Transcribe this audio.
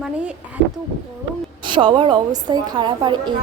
মানে এত গরম, সবার অবস্থাই খারাপ। আর এই